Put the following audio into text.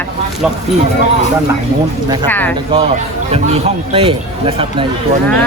ล็อกกี้อยู่ด้านหลังนู้นนะครับ ค่ะ แล้วก็ยังมีฮ่องเต้นะครับในอีกตัวหนึง